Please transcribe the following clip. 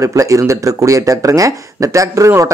இருந்துட்டு இருக்கக்கூடிய டிராக்டருங்க. இந்த டிராக்டர்.